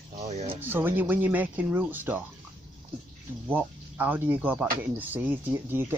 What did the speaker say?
Oh yeah. So when you're making rootstock, how do you go about getting the seeds? Do you get